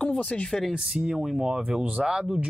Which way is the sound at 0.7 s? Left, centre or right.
Centre.